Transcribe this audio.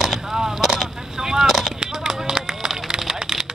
さあ、まずはセクション1、見事。